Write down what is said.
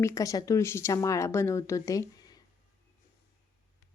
मी कशा तुळशीच्या माळा बनवतो ते.